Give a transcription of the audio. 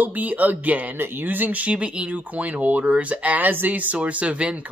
Be again using Shiba Inu coin holders as a source of income.